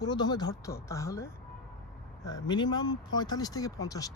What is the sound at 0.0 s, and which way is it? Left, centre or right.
Speech, centre.